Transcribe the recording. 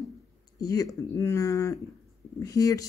یہِ ہیٖٹ۔